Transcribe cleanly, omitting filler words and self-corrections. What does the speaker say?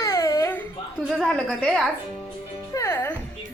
तुझं झालं का ते आज?